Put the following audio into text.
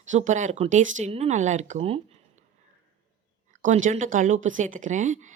சூப்பராக இருக்கும். டேஸ்ட்டு இன்னும் நல்லாயிருக்கும். கொஞ்சோண்டு கல் உப்பு சேர்த்துக்கிறேன்.